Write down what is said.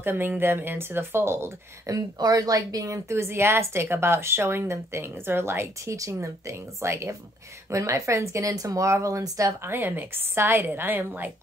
Welcoming them into the fold, and or like being enthusiastic about showing them things or like teaching them things. Like when my friends get into Marvel and stuff, I am excited. I am like,